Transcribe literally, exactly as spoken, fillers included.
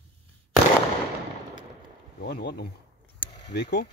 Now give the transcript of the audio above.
Ja, in Ordnung. Weco.